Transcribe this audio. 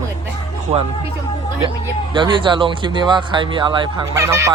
ปิดไหม ควร พี่ชมพู่ก็ให้มาเย็บ เดี๋ยวพี่จะลงคลิปนี้ว่าใครมีอะไรพังไหมน้องปา